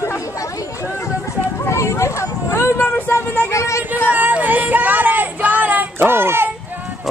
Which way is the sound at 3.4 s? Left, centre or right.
Left.